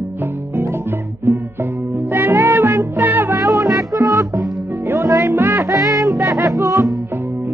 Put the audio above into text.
Se levantaba una cruz y una imagen de Jesús.